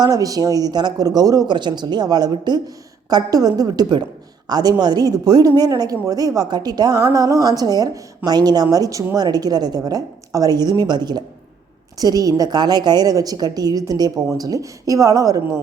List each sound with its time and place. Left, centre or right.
0.0 s speech: right
7.0 s a woman's voice: right
9.1 s speech: right
11.9 s a woman's voice: right